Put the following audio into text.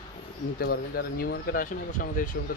নিতে পারবেন। যারা নিউ মার্কেট আসেন অবশ্যই আমাদের এই শোরুমটা।